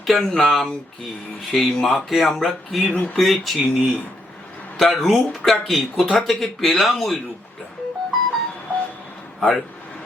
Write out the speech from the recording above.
নাম কি, সেই মাকে আমরা কি রূপে চিনি, তার রূপটা কি, কোথা থেকে পেলাম ওই রূপটা। আর